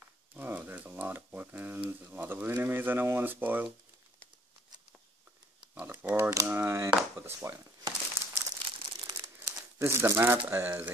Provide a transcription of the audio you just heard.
Wow, there's a lot of weapons, a lot of enemies I don't want to spoil. A lot of words, I put the spoiler. This is the map as